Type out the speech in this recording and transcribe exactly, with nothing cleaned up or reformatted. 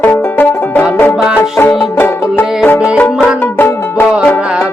ভালোবাসি বলে বেঈমান বুক ভরা।